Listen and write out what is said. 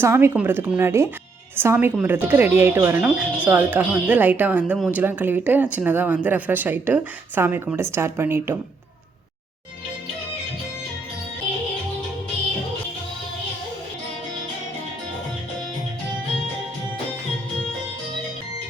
சாமி கும்பிட்றதுக்கு முன்னாடி சாமி கும்பிட்றதுக்கு ரெடி ஆகிட்டு வரணும். ஸோ அதுக்காக வந்து லைட்டாக வந்து மூஞ்சிலாம் கழுவிட்டு சின்னதாக வந்து ரெஃப்ரெஷ் ஆகிட்டு சாமி கும்பிட ஸ்டார்ட் பண்ணிட்டோம்.